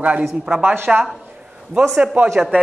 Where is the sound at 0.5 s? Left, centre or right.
Right.